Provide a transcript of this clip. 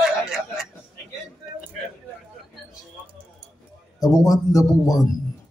Double one, double one.